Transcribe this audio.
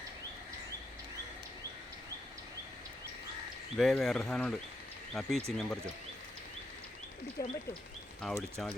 ഇതേ വേറൊരു സാധനമുണ്ട്. ആ പീച്ചിങ്ങൻ പറിച്ചോ. പിടിക്കാൻ പറ്റുമോ? ആ, ഒടിച്ചാൽ മതി.